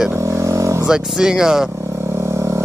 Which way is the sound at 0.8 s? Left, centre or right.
Centre.